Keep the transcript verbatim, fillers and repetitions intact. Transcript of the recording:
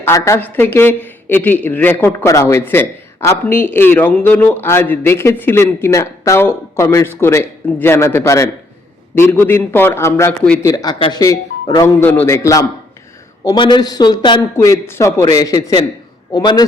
আকাশ থেকে এটি রেকর্ড করা হয়েছে। আপনি এই রংধনু আজ দেখেছিলেন কিনা তাও কমেন্টস করে জানাতে পারেন। দীর্ঘদিন পর আমরা কুয়েতের আকাশে রংধনু দেখলাম। ওমানের সুলতান কুয়েত সফরে এসেছেন। ওমানের।